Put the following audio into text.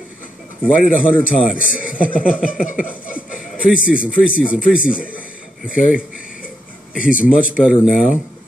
Write it 100 times. Preseason, preseason, preseason. Okay? He's much better now.